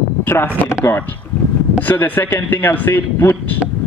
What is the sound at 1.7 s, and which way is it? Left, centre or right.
Speech, left.